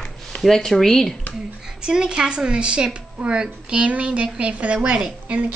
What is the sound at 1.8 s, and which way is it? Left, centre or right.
A woman's voice, centre.